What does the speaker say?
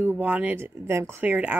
Wanted them cleared out.